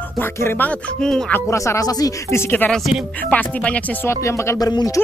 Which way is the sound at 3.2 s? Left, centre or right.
Left.